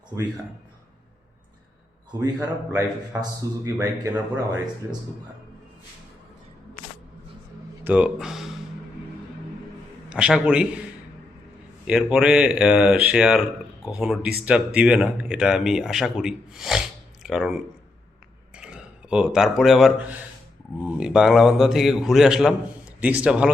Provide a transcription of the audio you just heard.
খুবই খারাপ, খুবই খারাপ। লাইফে first Suzuki bike কেনার পরে আমার এক্সপিরিয়েন্স খুব খারাপ। তো আশা করি এরপরে সে আর কখনো ডিস্টার্ব দিবে না, এটা আমি আশা করি। কারণ ও তারপরে আবার বাংলাবান্ধা থেকে ঘুরে আসলাম, ডিস্কটা ভালো।